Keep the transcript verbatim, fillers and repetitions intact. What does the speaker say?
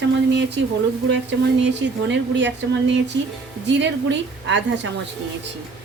চামচ নিয়েছি, হলুদ গুঁড়ো এক চামচ নিয়েছি, ধনের গুঁড়ি এক চামচ নিয়েছি, জিরের গুঁড়ি আধা চামচ নিয়েছি।